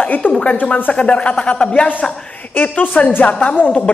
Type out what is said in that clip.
Itu bukan cuma sekedar kata-kata biasa. Itu senjatamu untuk